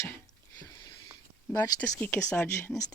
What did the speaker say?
Бачите, скільки саджі.